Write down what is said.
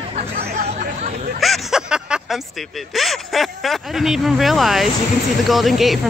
I'm stupid. I didn't even realize you can see the Golden Gate from